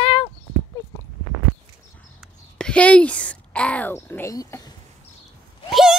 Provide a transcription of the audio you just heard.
Out. Peace out, mate. Peace.